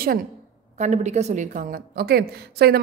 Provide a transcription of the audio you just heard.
கண்டுபிடிக்க சொல்லியிருக்காங்க. Okay, so இந்த